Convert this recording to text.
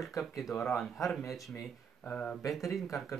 Cup के दौरान हर match में बेहतरीन।